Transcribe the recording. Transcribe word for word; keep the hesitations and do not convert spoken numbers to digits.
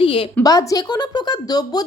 দিয়ে বা যে কোনো প্রকার দ্রব্য।